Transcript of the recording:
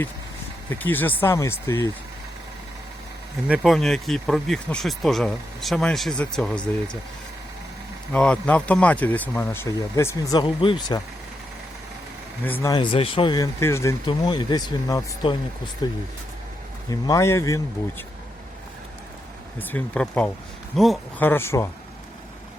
Такий же самий стоїть. Не пам'ятаю, який пробіг, ну щось теж, ще менший за цього, здається. От, на автоматі десь у мене ще є. Десь він загубився. Не знаю, зайшов він тиждень тому і десь він на отстойнику стоїть. І має він бути. Десь він пропав. Ну, хорошо.